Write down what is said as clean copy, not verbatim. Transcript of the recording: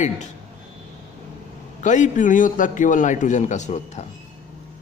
कई पीढ़ियों तक केवल नाइट्रोजन का स्रोत था।